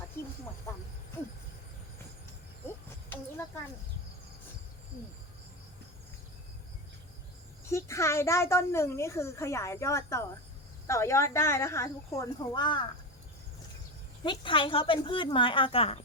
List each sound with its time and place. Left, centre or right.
7.6 s a woman's voice: centre
14.3 s a woman's voice: left